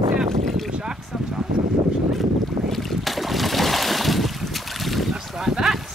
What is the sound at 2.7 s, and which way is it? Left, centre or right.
Boat, centre.